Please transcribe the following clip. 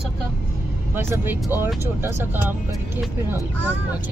सका। बस अब एक और छोटा सा काम करके फिर हम घर पहुँचेंगे।